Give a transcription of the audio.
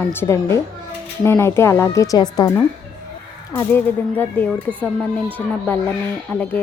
మంచిదండి. నేనైతే అలాగే చేస్తాను. అదేవిధంగా దేవుడికి సంబంధించిన బల్లని అలాగే.